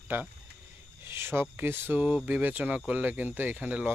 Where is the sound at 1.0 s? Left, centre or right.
Right.